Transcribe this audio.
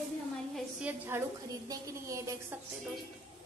भी हमारी हैसियत झाड़ू खरीदने की नहीं है, देख सकते हैं दोस्तों।